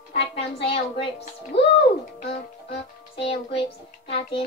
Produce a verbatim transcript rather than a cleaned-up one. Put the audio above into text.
Pac them sour grapes. Woo! Uh, uh, sour grapes. Got them.